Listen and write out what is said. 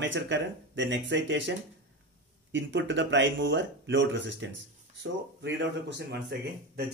Armature current, then excitation, input to the prime mover, load resistance. So read out the question once again. The